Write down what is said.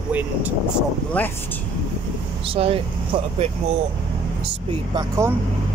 Wind from the left, so put a bit more speed back on.